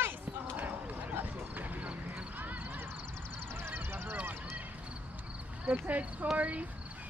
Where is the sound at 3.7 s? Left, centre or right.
Right.